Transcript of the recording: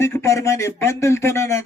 పరమైన ఇబ్బందులతో.